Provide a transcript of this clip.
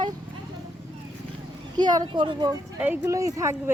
কি আর করব, এইগুলোই থাকবে।